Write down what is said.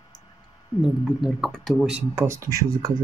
Надо будет, наверное, КПТ-8 пасту еще заказать.